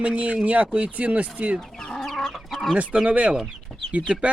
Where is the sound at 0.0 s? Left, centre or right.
Right.